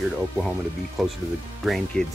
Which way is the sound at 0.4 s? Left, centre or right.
Centre.